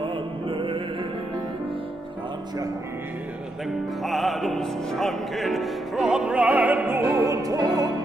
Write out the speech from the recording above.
Can't you hear them paddles chunking from Rangoon to